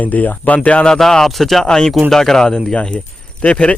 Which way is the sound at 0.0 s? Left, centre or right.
Left.